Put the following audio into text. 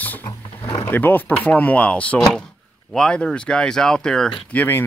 They both perform well. So why there's guys out there giving